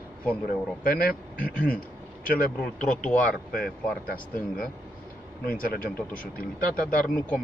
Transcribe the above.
Fonduri europene. Celebrul trotuar pe partea stângă. Nu înțelegem totuși utilitatea, dar nu comentăm.